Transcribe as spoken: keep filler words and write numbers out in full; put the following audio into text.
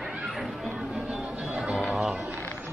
哇！